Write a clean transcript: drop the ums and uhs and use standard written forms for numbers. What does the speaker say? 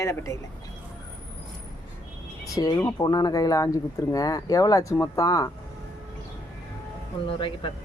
சைதாப்பேட்டையில். சரி, உங்கள் பொண்ணான கையில் ஆஞ்சி கொடுத்துருங்க. எவ்வளோ ஆச்சு மொத்தம்? 300 ரூவாய்க்கு 10.